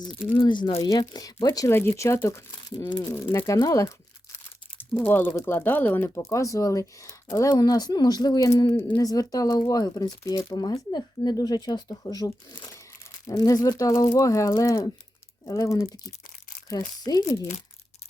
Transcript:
Ну, не знаю, я бачила дівчаток на каналах, бувало, викладали, вони показували. Але у нас, ну, можливо, я не звертала уваги, в принципі, я і по магазинах не дуже часто хожу. Не звертала уваги, але вони такі красиві.